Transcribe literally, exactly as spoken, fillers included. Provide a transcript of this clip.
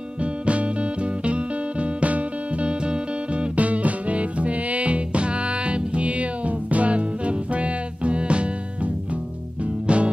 They say time heals, but the present.